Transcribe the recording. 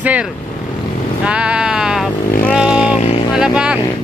Sir, from Alabang.